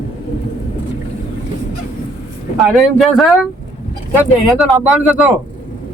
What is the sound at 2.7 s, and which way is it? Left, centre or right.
Speech, centre.